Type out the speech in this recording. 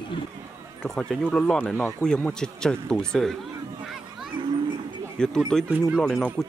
Rau qhov cov nyuj loj loj ntawm no kuj yog muaj tsawg tsawg tus xwb. Yuav tu tau ib tug nyuj loj li no kuj